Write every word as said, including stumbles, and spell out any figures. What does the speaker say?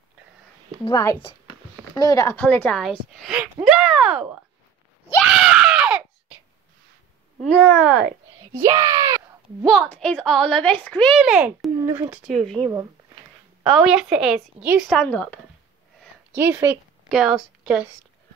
Right. Luna, apologise. No! Yes! No! Yeah! What is all of this screaming? Nothing to do with you, Mum. Oh, yes it is. You stand up. You three girls just...